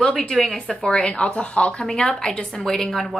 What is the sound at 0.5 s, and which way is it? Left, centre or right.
A woman's voice, centre.